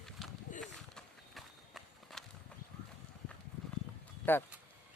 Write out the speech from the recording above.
Start.